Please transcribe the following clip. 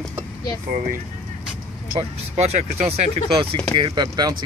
Yes. Before we watch out, Chris, don't stand too close. You can get hit by bouncing.